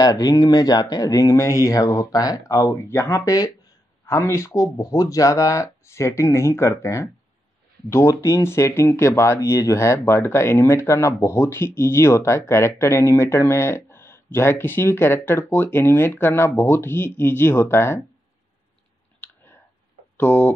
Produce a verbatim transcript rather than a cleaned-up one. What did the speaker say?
Ring में जाते हैं, रिंग में ही है होता है। और यहाँ पे हम इसको बहुत ज़्यादा सेटिंग नहीं करते हैं, दो तीन सेटिंग के बाद ये जो है बर्ड का एनिमेट करना बहुत ही इजी होता है। कैरेक्टर एनिमेटर में जो है किसी भी कैरेक्टर को एनिमेट करना बहुत ही इजी होता है। तो।